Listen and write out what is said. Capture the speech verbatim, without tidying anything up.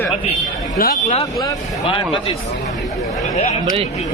પચીસ. લાખ લાખ લાખ. બાર પચીસ.